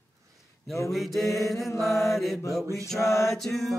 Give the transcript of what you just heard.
No, we didn't light it, but we tried to.